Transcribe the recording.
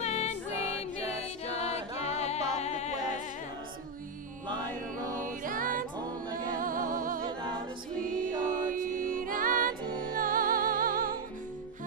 When we meet again, sweet and low, sweet and low.